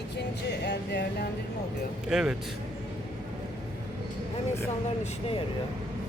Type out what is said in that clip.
İkinci el değerlendirme oluyor. Evet. Hem insanların işine yarıyor.